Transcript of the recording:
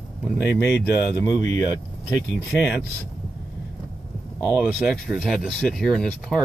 When they made the movie Taking Chance, all of us extras had to sit here in this park.